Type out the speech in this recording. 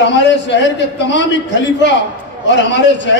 हमारे शहर के तमाम ही खलीफा और हमारे शहर।